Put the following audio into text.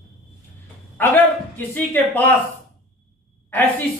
अगर किसी के पास ऐसी